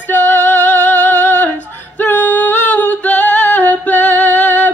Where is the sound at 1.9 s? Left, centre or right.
Left.